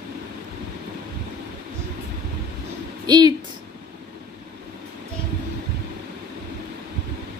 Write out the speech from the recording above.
Eat.